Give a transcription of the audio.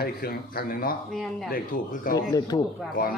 เครื่องครั้งหนึ่งเนาะ แม่นจ้ะ เลขธูปคือเก่า เลขธูป ก่อน